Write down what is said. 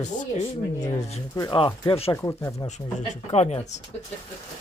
Dziękuję. O, pierwsza kłótnia w naszym życiu. Koniec.